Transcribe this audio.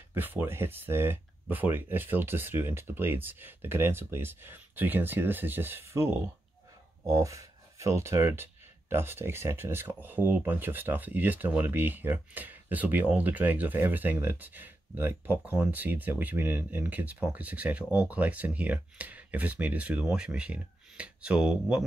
before it filters through into the blades, the condenser blades. So you can see this is just full of filtered dust, etc. And it's got a whole bunch of stuff that you just don't want to be here. This will be all the dregs of everything that, like popcorn seeds that which have been in kids' pockets, etc. All collects in here if it's made it through the washing machine. So what I'm